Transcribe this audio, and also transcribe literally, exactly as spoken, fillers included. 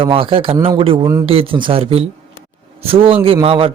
கண்ணங்குடி ஒன்றியத்தின் சார்பில் சிவகங்கை மாவட்ட.